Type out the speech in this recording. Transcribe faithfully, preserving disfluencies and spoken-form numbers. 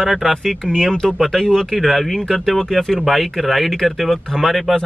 हमारा ट्रैफिक नियम तो पता ही हुआ कि ड्राइविंग करते वक्त या फिर बाइक राइड करते वक्त हमारे पास।